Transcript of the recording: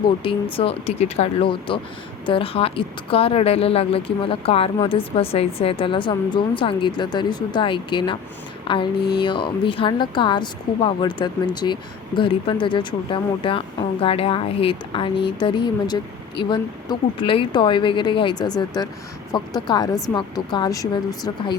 बोटिंगचं ticket काढलं होतं. तर हा इतका रडायला लागला की मला कारमध्येच बसायचं आहे. त्याला समजवून सांगितलं तरीसुद्धा ऐकेना. आणि विहानला कार्स खूप आवडतात, म्हणजे घरी पण त्याच्या छोट्या मोठ्या गाड्या आहेत. आणि तरी म्हणजे इवन तो कुठलंही टॉय वगैरे घ्यायचं असेल तर फक्त कारच मागतो, कारशिवाय दुसरं काही.